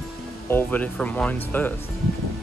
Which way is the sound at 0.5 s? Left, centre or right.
Centre.